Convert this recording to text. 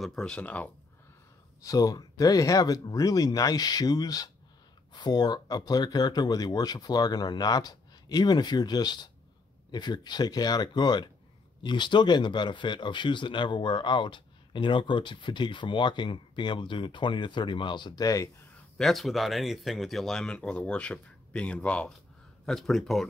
Person out. So there you have it. Really nice shoes for a player character, whether you worship Flargen or not. Even if you're say, chaotic good, you still getting the benefit of shoes that never wear out, and you don't grow fatigued from walking, being able to do 20 to 30 miles a day. That's without anything with the alignment or the worship being involved. That's pretty potent.